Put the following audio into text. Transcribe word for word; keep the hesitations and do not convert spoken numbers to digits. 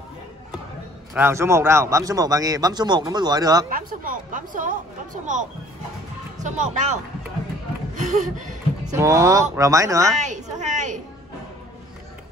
Rồi số một đâu? Bấm số một bạn nghe, bấm số một nó mới gọi được. Bấm số một, bấm số, bấm số một. Số một đâu? Số một, rồi mấy nữa? Số hai, số hai.